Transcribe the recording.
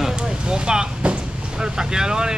500，啊，大家拢按呢。